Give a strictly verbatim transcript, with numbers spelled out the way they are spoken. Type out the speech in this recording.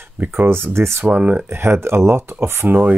because this one had a lot of noise.